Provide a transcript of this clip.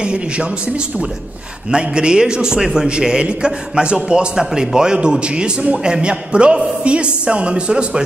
E religião não se mistura. Na igreja eu sou evangélica, mas eu posso na Playboy, eu dou o dízimo, é minha profissão, não mistura as coisas.